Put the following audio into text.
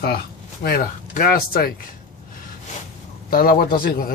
Mira, gas tank. Da la vuelta así.